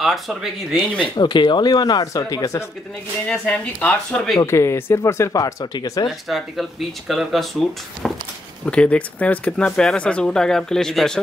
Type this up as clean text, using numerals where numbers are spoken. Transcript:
800 रुपए की रेंज में। Okay, only one 800, ठीक है सर। कितने की रेंज है सैम जी? 800 रुपए। ओके, सिर्फ और सिर्फ 800, ठीक है sir. Next article peach colour का सूट। ओके, देख सकते हैं कितना प्यारा सा सूट आ गया आपके लिए स्पेशल।